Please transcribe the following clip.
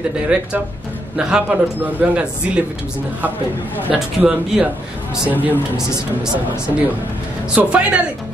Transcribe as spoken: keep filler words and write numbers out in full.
The director, na hapa ndo tunaambianga zile vitu zina happen, na tukiwaambia msiambie mtu ni sisi tumesema, si ndio? So finally.